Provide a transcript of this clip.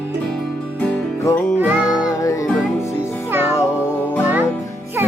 ของอ้ายมันสิเศร้า